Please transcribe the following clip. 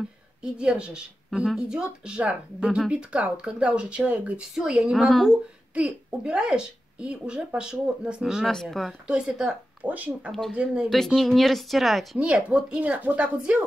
И держишь. И идет жар до кипятка. Вот когда уже человек говорит, все, я не могу, ты убираешь, и уже пошло на снижение. На спад. То есть это очень обалденная вещь. То есть не растирать? Нет, вот именно вот так вот сделал.